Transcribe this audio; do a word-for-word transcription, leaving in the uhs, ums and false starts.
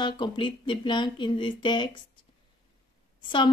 Complete the blank in the text. Some.